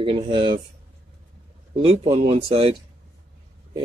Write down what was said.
You're going to have a loop on one side.